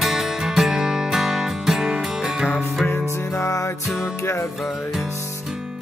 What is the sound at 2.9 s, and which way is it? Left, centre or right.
Music, left.